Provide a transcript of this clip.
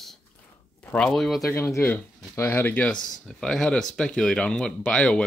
Probably what they're going to do. If I had to guess, if I had to speculate on what